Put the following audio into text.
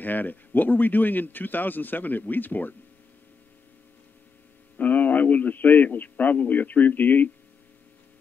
Had it. What were we doing in 2007 at Weedsport? Oh, I would say it was probably a 358.